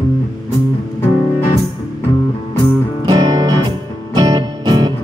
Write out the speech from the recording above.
(no speech)